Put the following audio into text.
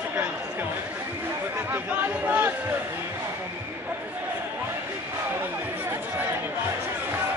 Peut-être devient trop grosse et.